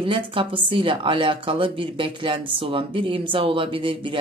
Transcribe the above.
Devlet kapısıyla alakalı bir beklentisi olan bir imza olabilir, bir